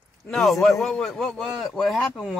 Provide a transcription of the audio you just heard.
No, what happened